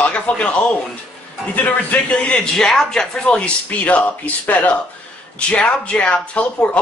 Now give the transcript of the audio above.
I got fucking owned. He did a ridiculous... He did jab, jab. First of all, he speed up. He sped up. Jab, jab, teleport.